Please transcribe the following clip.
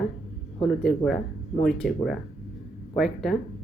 হলুদের গুঁড়া, মরিচের গুঁড়া, কয়েকটা।